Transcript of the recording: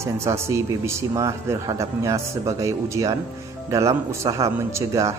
Sensasi Baby Shima terhadapnya sebagai ujian dalam usaha mencegah.